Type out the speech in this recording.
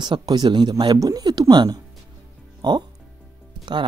Essa coisa linda. Mas é bonito, mano. Ó. Caraca.